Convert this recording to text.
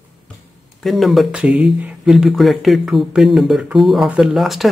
Pin number 3 will be connected to pin number 2 of the last